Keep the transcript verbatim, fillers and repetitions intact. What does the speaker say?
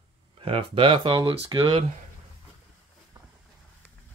Half bath all looks good.